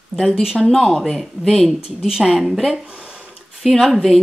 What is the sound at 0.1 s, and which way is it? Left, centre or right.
Speech, centre.